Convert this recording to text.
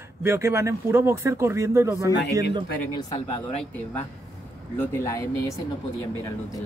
Veo que van en puro boxer corriendo y los van metiendo. Pero en El Salvador ahí te va. Los de la MS no podían ver a los de la